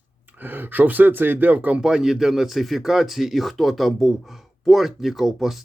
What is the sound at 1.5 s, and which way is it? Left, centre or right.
Speech, right.